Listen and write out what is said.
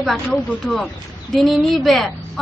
बाथौ गौथुम। दिनैनि बे।